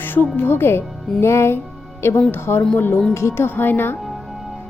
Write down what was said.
সুখভোগে ন্যায় এবং ধর্ম লঙ্ঘিত হয় না।